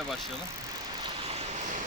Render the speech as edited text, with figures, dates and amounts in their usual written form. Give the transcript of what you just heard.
Başlayalım.